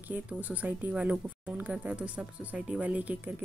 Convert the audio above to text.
के। तो सोसाइटी वालों को फ़ोन करता है तो सब सोसाइटी वाले एक एक करके।